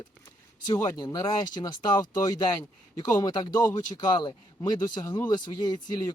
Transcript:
Сьогодні, нарешті, настав той день, якого ми так довго чекали. Ми досягнули своєї цілі.